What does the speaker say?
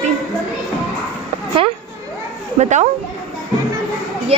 हैं बताओ।